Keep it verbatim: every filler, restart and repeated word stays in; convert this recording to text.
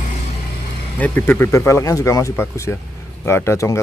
Ini bibir-bibir velgnya juga masih bagus ya, nggak ada congkel.